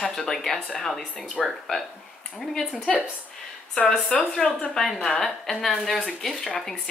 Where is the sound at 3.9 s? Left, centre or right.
Centre.